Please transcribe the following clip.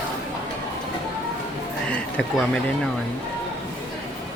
แต่กลัวไม่ได้นอน